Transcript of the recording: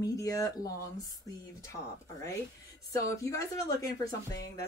Media long sleeve top, all right? So if you guys have been looking for something that's